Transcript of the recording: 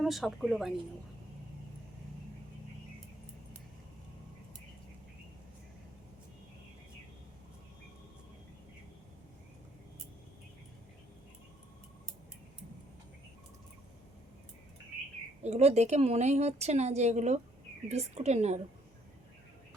আমি সবগুলো বানিয়ে নেব। এগুলো দেখে মনেই হচ্ছে না যে এগুলো বিস্কুটের নাড়ু।